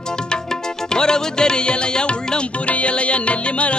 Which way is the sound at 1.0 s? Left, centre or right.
Left.